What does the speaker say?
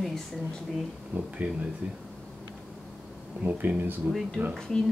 Recently. No pain, I see. No pain means good. We do clean.